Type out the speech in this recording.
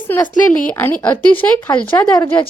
नसलेली आणि अतिशय खालच्या दर्जाची.